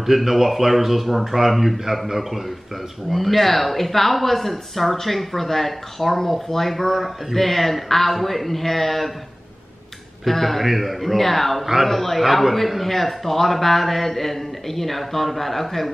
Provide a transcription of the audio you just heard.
Didn't know what flavors those were and tried them, you'd have no clue if those were what they said. No, if I wasn't searching for that caramel flavor, then I wouldn't have picked up any of that, really. No, really, I wouldn't have thought about it and, you know, thought about, okay,